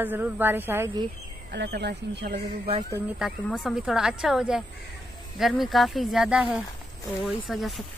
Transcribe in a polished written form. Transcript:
ज़रूर बारिश आएगी, अल्लाह ताला इंशाअल्लाह ज़रूर बारिश देंगे ताकि मौसम भी थोड़ा अच्छा हो जाए। गर्मी काफ़ी ज़्यादा है तो इस वजह से।